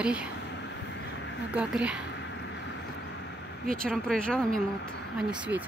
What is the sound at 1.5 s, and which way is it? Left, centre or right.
Speech, centre.